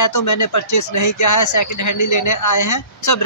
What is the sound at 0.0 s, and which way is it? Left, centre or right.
Speech, left.